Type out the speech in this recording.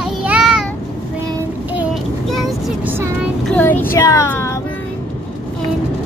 Yeah. When it goes to the sign. Good job. And.